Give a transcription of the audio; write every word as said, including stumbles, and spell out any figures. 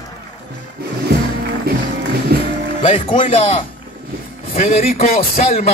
La escuela Federico Salma.